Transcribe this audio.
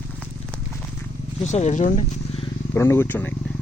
చూస్తారు ఎటు చూడండి, రెండు కూర్చున్నాయి.